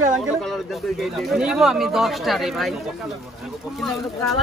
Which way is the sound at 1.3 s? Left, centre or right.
Centre.